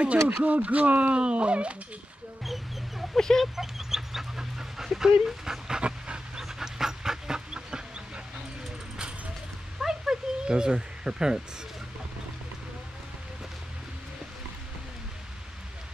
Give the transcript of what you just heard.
Such a good girl. What's up? Hey, buddy. Bye, buddy. Those are her parents.